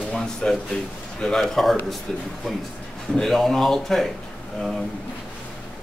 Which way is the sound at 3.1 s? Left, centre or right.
Centre.